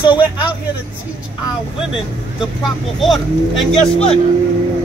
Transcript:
So we're out here to teach our women the proper order. And guess what?